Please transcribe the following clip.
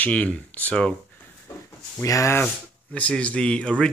So we have, this is the